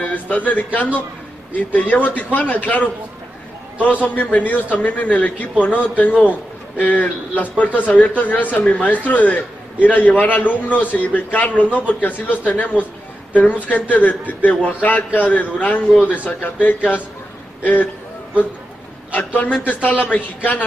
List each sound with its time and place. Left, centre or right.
0.0 s a man's voice: left
1.7 s a man's voice: left
8.6 s speech: left
8.9 s a man's voice: left
19.1 s a man's voice: left